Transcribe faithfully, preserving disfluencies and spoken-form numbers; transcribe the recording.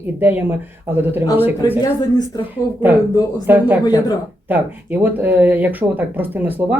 Ідеями, але дотримуючись Але концепції. прив'язані страховкою Так, до основного так, так, ядра. Так, і от е, якщо так простими словами.